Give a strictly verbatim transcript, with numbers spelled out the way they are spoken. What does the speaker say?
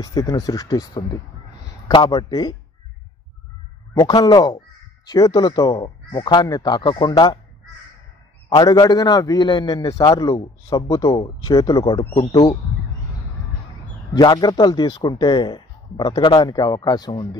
పరిస్థితిని సృష్టిస్తుంది. కాబట్టి ముఖంలో చేతులతో ముఖాన్ని తాకకుండా అడుగడుగునా వీలైనన్ని సార్లు సబ్బుతో చేతులు కడుక్కుంటూ జాగ్రత్తలు తీసుకుంటే బ్రతకడానికి అవకాశం ఉంది.